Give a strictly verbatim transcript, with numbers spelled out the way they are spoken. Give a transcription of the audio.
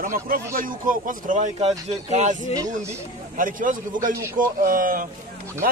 Hari amakuru avuga yuko, kwanza turabaha ikaze kazi Burundi, hari ikibazo kivuga yuko uh,.